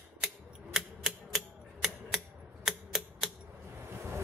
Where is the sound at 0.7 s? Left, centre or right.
Centre.